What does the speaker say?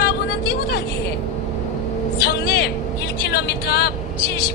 돌아보는 띠부다기. 성림 1km 앞 70.